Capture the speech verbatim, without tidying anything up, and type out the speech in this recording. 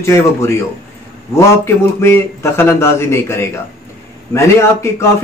चाहे वो बुरी हो, वो आपके मुल्क में दखल अंदाजी नहीं करेगा। मैंने आपके काफ़ी।